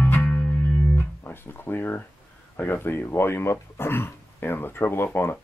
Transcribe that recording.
Nice and clear. I got the volume up and the treble up on a